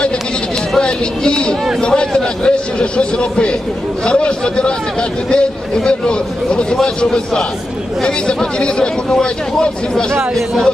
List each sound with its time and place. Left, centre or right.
0.8 s a man's voice: centre